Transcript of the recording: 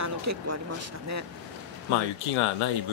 結構ありましたね。まあ雪がない分。